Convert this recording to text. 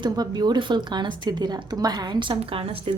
ತುಂಬ ಬ್ಯೂಟಿಫುಲ್ ಕಾಣಿಸ್ತಿದ್ದೀರಾ, ತುಂಬ ಹ್ಯಾಂಡ್ಸಮ್ ಕಾಣಿಸ್ತಿದ್ದೀರಾ.